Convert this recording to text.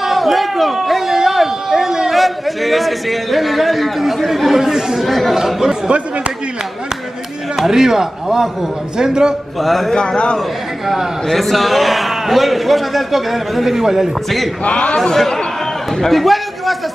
Loco, es legal, es legal, es legal. Sí, es legal, utilizar inteligencia. Pásame el tequila, pásame el tequila. Arriba, abajo, al centro. Carajo. Eso. Igual mandá el toque, dale, mandá el toque igual, dale. Sí. Igual lo que vas a hacer.